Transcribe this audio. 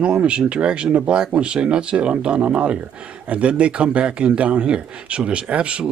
Enormous interaction. The black one's saying, that's it, I'm done, I'm out of here. And then they come back in down here. So there's absolutely